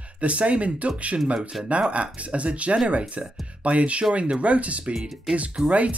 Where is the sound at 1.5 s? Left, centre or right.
Centre.